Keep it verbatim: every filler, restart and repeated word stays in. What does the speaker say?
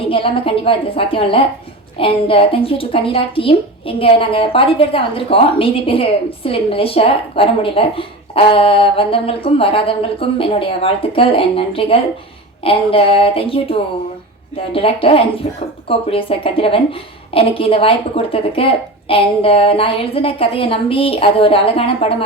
நீங்கள் எல்லாமே கண்டிப்பாக இது சாத்தியம் இல்லை. And thank you to Kanira team. இங்கே நாங்கள் பாதி பேர் தான் வந்திருக்கோம், மீதி பேர் ஸ்டில் இன் மலேசியா, வர முடியல. ஆஹ் வந்தவங்களுக்கும் வராதவங்களுக்கும் என்னுடைய வாழ்த்துக்கள் அண்ட் நன்றிகள். And thank you to the director and co producer Kathiravan, எனக்கு இந்த வாய்ப்பு கொடுத்ததுக்கு. அண்ட் நான் எழுதின கதையை நம்பி அது ஒரு அழகான படமாக.